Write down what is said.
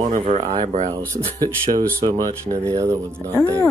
One of her eyebrows that shows so much and then the other one's not there.